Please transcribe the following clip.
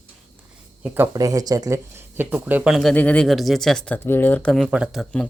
हे कपडे ह्याच्यातले हे तुकडे पण कधी कधी गरजेचे असतात, वेळेवर कमी पडतात मग.